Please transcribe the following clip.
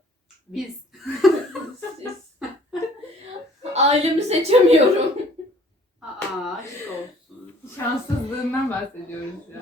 Biz. Siz. Ailemi seçemiyorum. Aa, aşk olsun. Şanssızlığından bahsediyoruz ya.